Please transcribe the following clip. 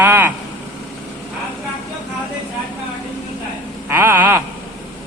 હા હા હા.